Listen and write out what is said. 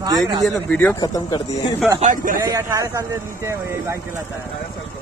देख लिए ना, वीडियो खत्म कर दिए। भैया 18 साल से नीचे है भैया, बाइक चलाता है।